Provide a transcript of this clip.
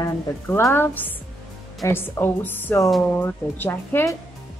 And the gloves. There's also the jacket.